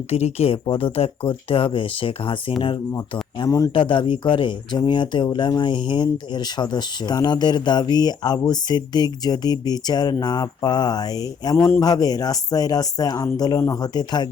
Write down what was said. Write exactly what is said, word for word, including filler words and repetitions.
মন্ত্রীকে পদত্যাগ করতে হবে শেখ হাসিনার মতো, এমনটা দাবি করে জমিয়তে উলামায়ে হিন্দ এর সদস্য। তানাদের দাবি, আবু সিদ্দিক যদি বিচার না পায়, এমনভাবে রাস্তায় রাস্তায় আন্দোলন হতে থাকবে।